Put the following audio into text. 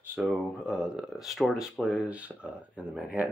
So the store displays in the Manhattan.